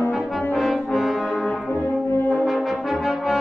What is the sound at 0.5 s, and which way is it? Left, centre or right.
Brass instrument, centre.